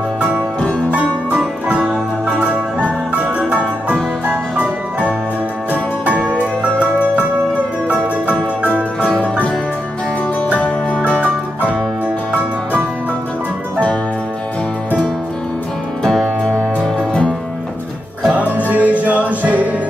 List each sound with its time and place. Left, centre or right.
0.6 s music: left
2.3 s music: centre
5.7 s music: right
16.0 s music: centre
18.7 s music: right